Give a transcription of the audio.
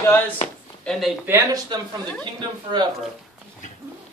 Guys, and they banished them from the kingdom forever.